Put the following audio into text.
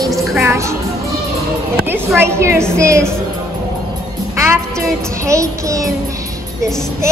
Waves crashing. And this right here says, after taking the